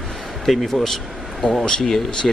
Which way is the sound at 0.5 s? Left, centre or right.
Centre.